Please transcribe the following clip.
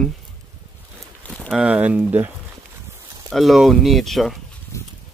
And allow nature.